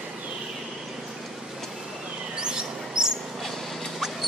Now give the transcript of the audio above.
(no speech)